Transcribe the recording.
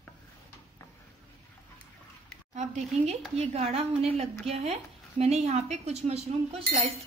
आप देखेंगे ये गाढ़ा होने लग गया है। मैंने यहाँ पे कुछ मशरूम को स्लाइस